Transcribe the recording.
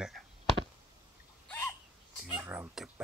เดี๋ยวเราจะไป